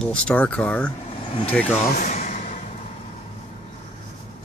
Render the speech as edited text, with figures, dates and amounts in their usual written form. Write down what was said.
Little star car and take off.